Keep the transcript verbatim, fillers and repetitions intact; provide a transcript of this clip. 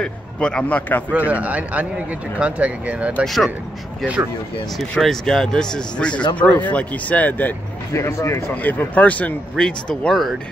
But I'm not Catholic anymore. Brother, I, I need to get your contact again. I'd like Sure, to get sure. with you again. See, praise God. This is this is proof, Number here? like he said, that Yeah, it's, yeah, it's on if a person reads the word.